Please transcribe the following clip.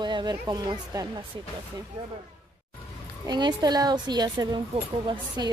Voy a ver cómo está la situación. En este lado sí ya se ve un poco vacío.